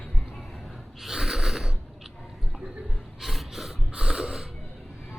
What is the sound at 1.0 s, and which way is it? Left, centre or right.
Snort, centre.